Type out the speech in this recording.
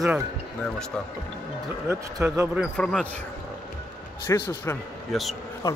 Zdravi. Nema šta. Eto, to je dobra informacija. Svi su spremni. Jesu. Ali